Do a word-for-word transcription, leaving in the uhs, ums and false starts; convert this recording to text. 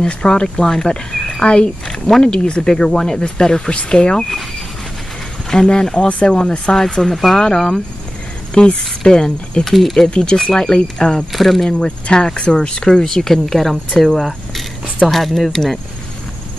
His product line, but I wanted to use a bigger one. It was better for scale. And then also on the sides, on the bottom, these spin. If you if you just lightly uh, put them in with tacks or screws, you can get them to uh, still have movement.